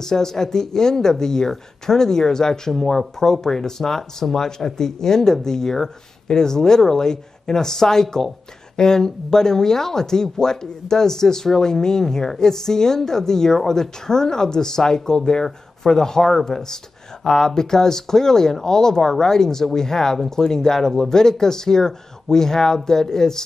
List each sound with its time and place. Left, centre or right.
0.0 s speech: centre
2.7 s speech: centre